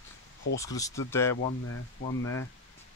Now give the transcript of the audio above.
Horse could have stood there, one there, one there.